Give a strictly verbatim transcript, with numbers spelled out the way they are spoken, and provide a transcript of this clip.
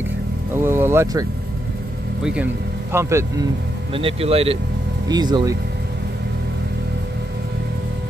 A little electric. We can pump it and manipulate it easily.